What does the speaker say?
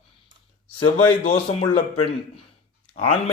செவ்வாய் தோஷமுள்ள பெண் ஆண்மை.